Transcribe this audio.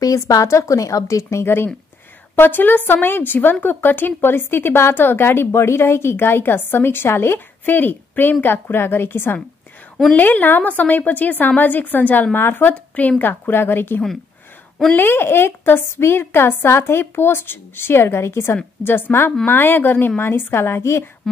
पेजबाट कुनै अपडेट नै गरिन्। पछिल्लो समय जीवनको कठिन परिस्थितिबाट अगाडि बढिरहेकी गायिका समीक्षाले फेरि प्रेमका कुरा गरेकी छन्। उनले लामो समयपछि सामाजिक सञ्जाल मार्फत प्रेमका कुरा गरेकी हुन्। उनले एक तस्बिरका साथै पोस्ट सेयर गरेकी छन्, जसमा माया गर्ने मानिसका लागि।